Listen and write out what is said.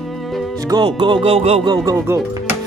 Let's go, go, go, go, go, go, go.